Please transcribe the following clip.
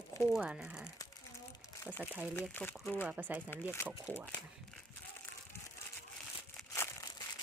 คั่วนะคะ ภาษาไทยเรียกข้าวคั่ว ภาษาอีสานเรียกข้าวคั่ว